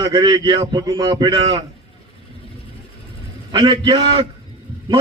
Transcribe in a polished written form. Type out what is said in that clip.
ઘરે ગયા, પગમાં પડ્યા અને ક્યાંક.